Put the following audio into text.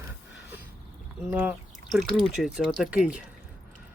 Прикручується отакий.